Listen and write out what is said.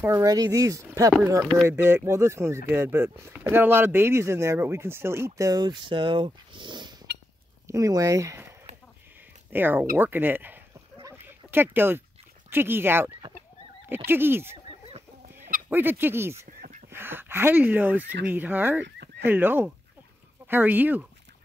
Already, these peppers aren't very big. Well, this one's good, but I got a lot of babies in there, but we can still eat those, so anyway, they are working it. Check those chickies out. The chickies. Where's the chickies? Hello, sweetheart. Hello. How are you?